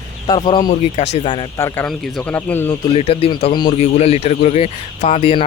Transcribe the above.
তারপরেও মুরগি কাশি যায় না। তার কারণ কি, যখন আপনি নতুন লিটার দিবেন তখন মুরগিগুলো লিটারগুলোকে পা দিয়ে।